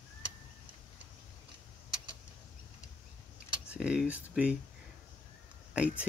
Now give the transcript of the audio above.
See, it used to be 18.